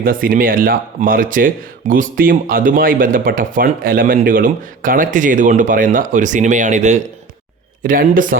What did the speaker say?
സിനിമയല്ല, മറിച്ച് ഗുസ്തിയും അതുമായി ബന്ധപ്പെട്ട ഫൺ എലമെൻറ്റുകളും കണക്ട് ചെയ്തുകൊണ്ട് പറയുന്ന ഒരു സിനിമയാണിത്. രണ്ട്.